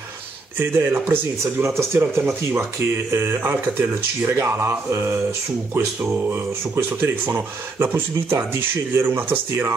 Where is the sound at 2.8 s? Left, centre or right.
Right.